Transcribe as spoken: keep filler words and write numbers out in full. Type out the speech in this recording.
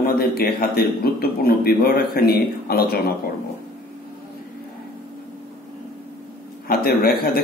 আপনাদেরকে হাতের গুরুত্বপূর্ণ বিবাহ রেখা নিয়ে আলোচনা করব। হাতের রেখা।